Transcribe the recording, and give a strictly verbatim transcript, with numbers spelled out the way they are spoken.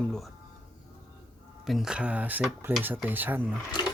ำรวจ เป็นคาเซ็ต PlayStation เนาะ